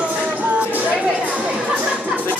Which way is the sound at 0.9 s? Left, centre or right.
Right.